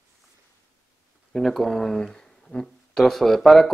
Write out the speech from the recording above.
Viene con un trozo de paracord.